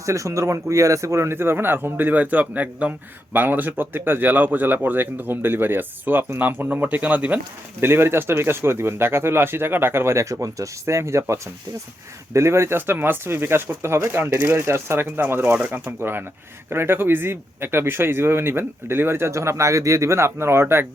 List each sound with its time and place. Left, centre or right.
0.0 s speech: right